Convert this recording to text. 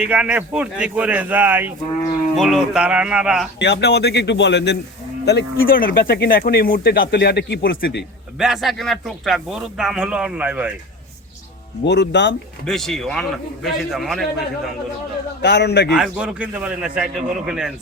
গানে ফুর্তি করে যাই বলো তারা নারা। আপনি আমাদেরকে একটু বলেন যে তাহলে কি ধরনের বেচা কিনা এখন এই মুহূর্তে গাবতলী হাটে কি পরিস্থিতি? বেচা কেনা টুকটাক, গরুর দাম হলো অন্যায় ভাই। গরুর দাম বেশি, অনেক বেশি দাম, অনেক বেশি দাম গরুর দাম। কারণটা কি? আজ গরু কিনতে পারি না, চারটে গরু কিনে আনছি।